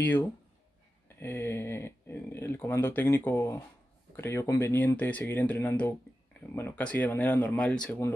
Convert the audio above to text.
El comando técnico creyó conveniente seguir entrenando, bueno, casi de manera normal según